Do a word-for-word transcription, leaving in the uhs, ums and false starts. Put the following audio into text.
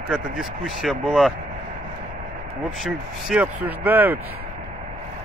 Какая-то дискуссия была. В общем, все обсуждают.